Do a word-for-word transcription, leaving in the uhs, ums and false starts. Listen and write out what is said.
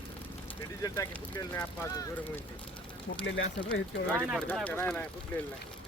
ते डिझेल टाकी फुटलेलं नाही आप्पा अजून गरम होईल ती. फुटलेले असेल रे इतक्या वेळ. गाडी पर धक्का नाही नाही फुटलेलं नाही.